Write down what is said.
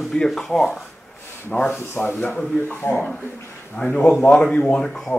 Be a car. Narcissizing, that would be a car. I know a lot of you want a car.